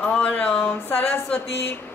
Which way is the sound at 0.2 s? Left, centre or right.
Left.